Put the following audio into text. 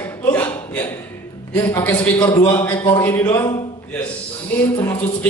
Tuh. Ya. Ya, pakai speaker dua ekor ini doang. Yes. Ini termasuk speaker.